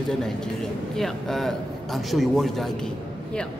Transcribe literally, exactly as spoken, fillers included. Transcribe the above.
Nigeria. Yeah. Uh, I'm sure you watched that game. Yeah.